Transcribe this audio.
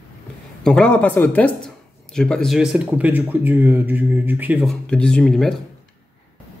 Donc là, on va passer au test. Je vais essayer de couper du cuivre de 18 mm.